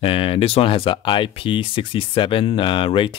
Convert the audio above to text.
And this one has a IP67 rating.